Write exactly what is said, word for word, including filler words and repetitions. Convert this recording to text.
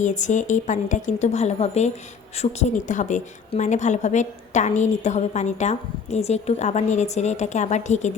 গিয়েছে। এই পানিটা কিন্তু ভালোভাবে শুকিয়ে নিতে হবে, মানে ভালোভাবে টানিয়ে নিতে হবে পানিটা। এই যে একটু আবার নেড়ে চেড়ে এটাকে আবার ঢেকে।